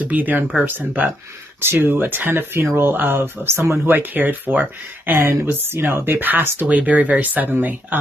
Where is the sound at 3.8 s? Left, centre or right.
Right.